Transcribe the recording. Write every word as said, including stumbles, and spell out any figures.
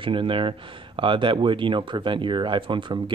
In there uh, that would, you know, prevent your iPhone from getting